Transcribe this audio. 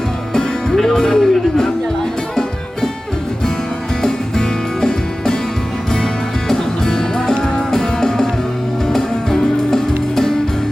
ให้รอได้ด้วยกันนะครับ